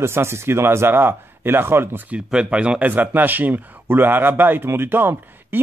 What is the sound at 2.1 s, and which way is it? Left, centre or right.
Speech, centre.